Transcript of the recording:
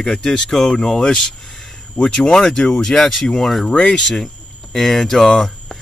I got this code and all this. What you want to do is you actually want to erase it and